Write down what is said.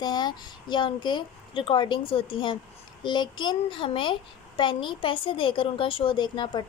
हैं या उनके रिकॉर्डिंग्स होती हैं, लेकिन हमें पेनी पैसे देकर उनका शो देखना पड़ता।